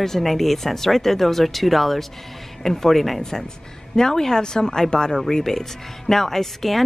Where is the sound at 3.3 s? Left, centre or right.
Left.